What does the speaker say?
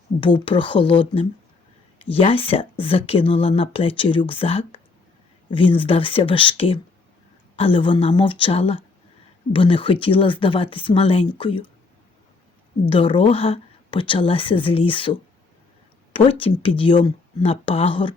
Був прохолодним. Яся закинула на плечі рюкзак. Він здався важким, але вона мовчала, бо не хотіла здаватись маленькою. Дорога почалася з лісу, потім підйом на пагорб.